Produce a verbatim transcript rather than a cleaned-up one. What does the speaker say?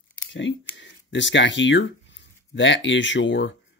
Okay, this guy here, that is your